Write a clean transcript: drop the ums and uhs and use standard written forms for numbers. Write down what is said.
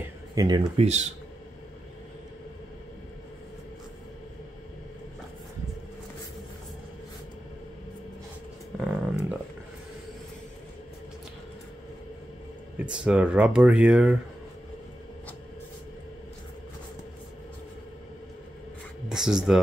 Indian rupees. And it's a rubber here. This is the